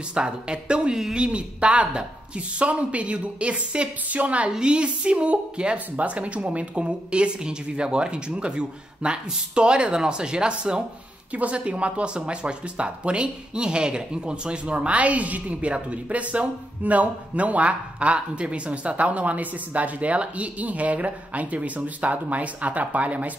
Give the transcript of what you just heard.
Estado é tão limitada que só num período excepcionalíssimo, que é basicamente um momento como esse que a gente vive agora, que a gente nunca viu na história da nossa geração, que você tem uma atuação mais forte do Estado. Porém, em regra, em condições normais de temperatura e pressão, não há a intervenção estatal, não há necessidade dela e, em regra, a intervenção do Estado mais atrapalha, mais